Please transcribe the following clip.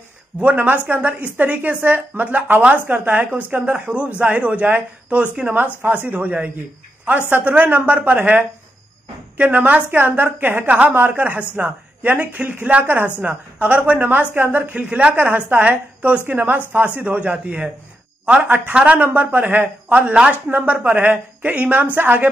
वो नमाज के अंदर इस तरीके से मतलब आवाज करता है कि उसके अंदर हुरूफ जाहिर हो जाए तो उसकी नमाज फासिद हो जाएगी। और 17वें नंबर पर है कि नमाज के अंदर कहकहा मारकर हंसना, यानी खिलखिलाकर हंसना। अगर कोई नमाज के अंदर खिलखिलाकर हंसता है तो उसकी नमाज फासिद हो जाती है। और 18 नंबर पर है और लास्ट नंबर पर है कि इमाम से आगे।